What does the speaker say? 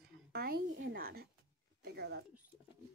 I cannot figure that.